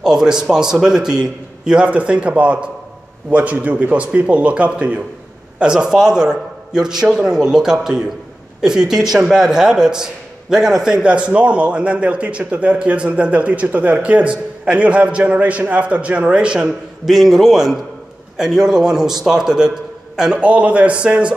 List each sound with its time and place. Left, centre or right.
0.0 s a man's voice: centre
17.0 s a man's voice: centre
20.3 s a man's voice: right